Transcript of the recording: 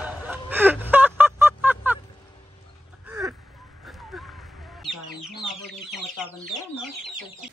Հիմա որ ինքը մտավ ընդեղ, նոր սկսեցի։